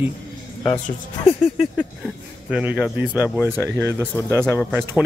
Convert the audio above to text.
Bastards. Then we got these bad boys right here. This one does have a price,